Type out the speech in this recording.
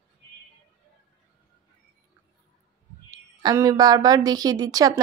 আমি বারবার দেখিয়ে দিচ্ছি, আপনারা।